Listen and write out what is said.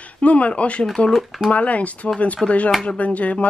Numer 8 to maleństwo, więc podejrzewam, że będzie